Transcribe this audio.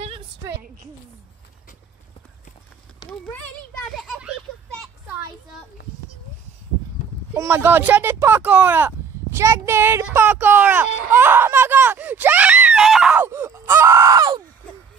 Straight. You're really bad at epic effects, Isaac. Oh my god, check this parkour out. Check this parkour out. Oh my god! Check it out! Oh!